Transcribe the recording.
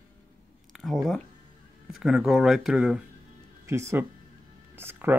Hold on. It's going to go right through the piece of scrap.